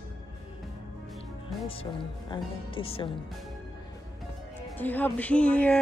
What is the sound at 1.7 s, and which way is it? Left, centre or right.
Speech, centre.